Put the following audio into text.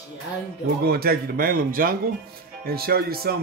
We're going to take you to Malem Jungle and show you some